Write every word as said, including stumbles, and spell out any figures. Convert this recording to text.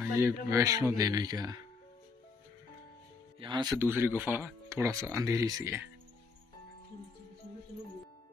ये वैष्णो देवी का है। यहाँ से दूसरी गुफा थोड़ा सा अंधेरी सी है।